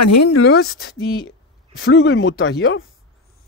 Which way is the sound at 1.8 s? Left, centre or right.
Left.